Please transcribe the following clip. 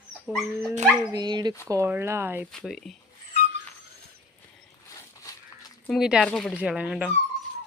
Full വീട് കൊളായിപ്പോയി. നമുക്ക് ഈ ടാർപ്പ പിടിച്ച് കളയാം കേട്ടോ.